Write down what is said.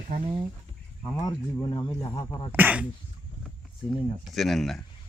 এখানে আমার জীবনে আমি লেখাপড়া কি জিনিস চিনি না স্যার। চেনেন না।